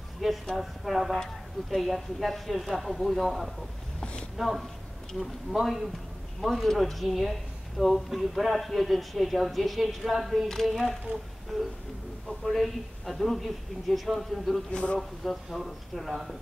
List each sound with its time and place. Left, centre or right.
0.5 s a woman's voice: centre
1.1 s speech: centre
1.8 s a woman's voice: centre
4.0 s a sound: left
4.4 s a woman's voice: centre
11.5 s a woman's voice: centre
14.7 s speech: left
15.0 s a woman's voice: centre